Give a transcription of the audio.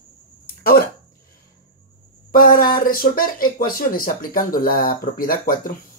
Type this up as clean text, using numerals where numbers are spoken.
Ahora, para resolver ecuaciones aplicando la propiedad 4,